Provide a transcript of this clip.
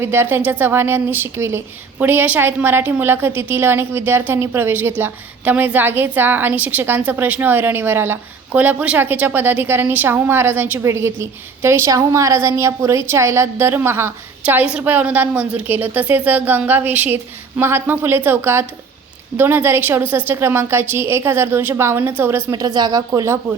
विद्यार्थ्यांच्या चव्हाण यांनी शिकविले. पुढे या शाळेत मराठी मुलाखतीतील अनेक विद्यार्थ्यांनी प्रवेश घेतला. त्यामुळे जागेचा आणि शिक्षकांचा प्रश्न ऐरणीवर आला. कोल्हापूर शाखेच्या पदाधिकाऱ्यांनी शाहू महाराजांची भेट घेतली. त्यावेळी शाहू महाराजांनी या पुरोहित शाळेला दरमहा 40 रुपये अनुदान मंजूर केलं. तसेच गंगावेशीत महात्मा फुले चौकात 2168 क्रमांकाची 1252 चौरस मीटर जागा कोल्हापूर.